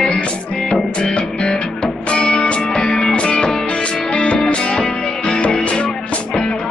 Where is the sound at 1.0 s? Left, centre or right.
Centre.